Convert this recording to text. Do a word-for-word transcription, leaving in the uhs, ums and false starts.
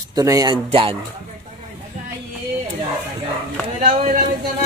Ito na yan dyan.